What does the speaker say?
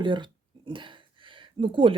Ну, колір.